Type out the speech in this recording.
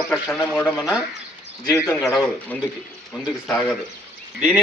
ఒక క్షణం కూడా మన జీవితం గడవదు, ముందుకు సాగదు. దీని.